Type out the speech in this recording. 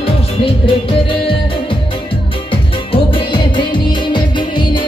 Noștri trecere, cu prietenii mi-e bine.